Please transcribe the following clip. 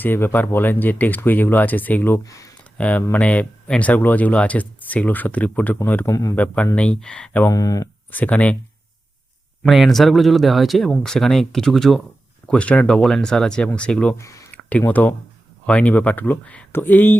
যে ব্যাপার বলেন যে টেক্সট বই যেগুলো আছে সেগুলো মানে অ্যান্সারগুলো যেগুলো আছে সেগুলো সত্যি রিপোর্টের কোনো এরকম ব্যাপার নেই এবং সেখানে মানে অ্যান্সারগুলো যেগুলো দেওয়া হয়েছে এবং সেখানে কিছু কিছু কোয়েশ্চেনের ডবল অ্যান্সার আছে এবং সেগুলো ঠিকমতো হয়নি ব্যাপারগুলো। তো এই।